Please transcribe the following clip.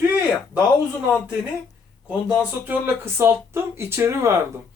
Ya, daha uzun anteni kondansatörle kısalttım, içeri verdim.